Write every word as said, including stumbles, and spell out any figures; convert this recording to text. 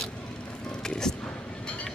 Que